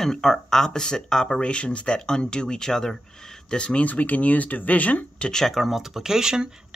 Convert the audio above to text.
Are opposite operations that undo each other. This means we can use division to check our multiplication.